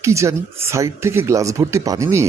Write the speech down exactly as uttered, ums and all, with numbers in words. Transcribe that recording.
কি জানি। সাইড থেকে গ্লাস ভর্তি পানি নিয়ে।